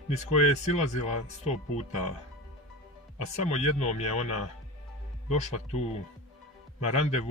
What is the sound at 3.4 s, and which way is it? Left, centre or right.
Speech, centre.